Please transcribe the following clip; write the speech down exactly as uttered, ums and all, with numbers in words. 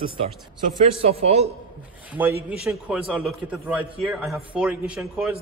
Start. So first of all, my ignition coils are located right here. I have four ignition coils.